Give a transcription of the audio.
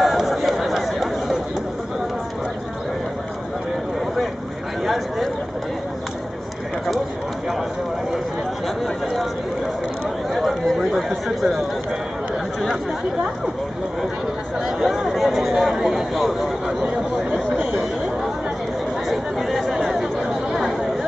Muy bonito el césped, pero... ¿Han hecho ya?